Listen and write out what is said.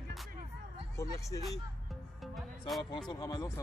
Première série, ça va pour l'instant le ramadan, ça.